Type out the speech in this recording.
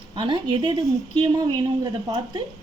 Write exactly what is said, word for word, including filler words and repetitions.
ஆனால் எது எது முக்கியமாக வேணுங்கிறத பார்த்து.